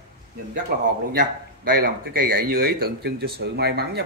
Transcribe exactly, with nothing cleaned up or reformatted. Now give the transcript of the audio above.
Nhìn rất là hồn luôn nha. Đây là một cái cây gậy như ý tượng trưng cho sự may mắn nha.